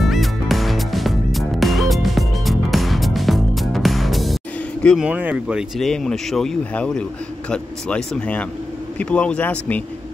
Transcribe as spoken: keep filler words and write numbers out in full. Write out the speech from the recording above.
Good morning, everybody. Today I'm gonna show you how to cut, slice some ham. People always ask me,